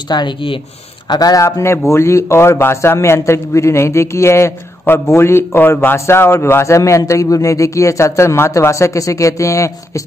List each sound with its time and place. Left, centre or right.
0.1 s speech: left
1.0 s a man's voice: left
1.4 s a man's voice: left